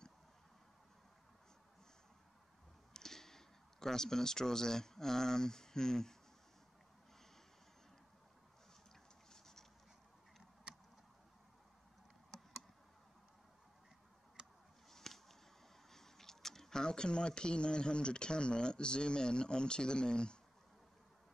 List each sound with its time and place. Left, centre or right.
2.9 s speech: centre
14.9 s a sound: centre
15.9 s speech: centre